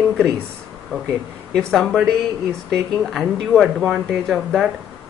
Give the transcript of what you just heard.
Increase. Okay, if somebody is taking undue advantage of that,